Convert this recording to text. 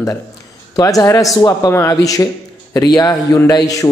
અંદર. તો આ જાહેરાત શું આપવામાં આવી છે? રિયા હ્યુન્ડાઈ.